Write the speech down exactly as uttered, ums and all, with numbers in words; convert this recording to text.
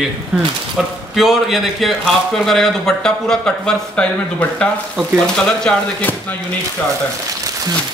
और प्योर ये देखिए हाफ प्योर का रहेगा दुपट्टा, पूरा कटवर्क स्टाइल में दुपट्टा। Okay. और कलर चार्ट देखिए कितना यूनिक चार्ट है।